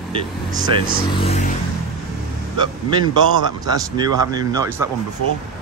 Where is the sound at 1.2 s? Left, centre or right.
Centre.